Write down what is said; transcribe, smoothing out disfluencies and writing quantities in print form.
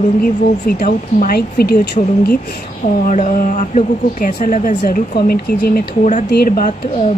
छोड़ूंगी वो without mic video छोड़ूंगी। और आप लोगों को कैसा लगा ज़रूर कमेंट कीजिए। मैं थोड़ा देर बाद।